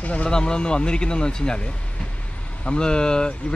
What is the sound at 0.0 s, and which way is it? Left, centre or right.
Speech, left.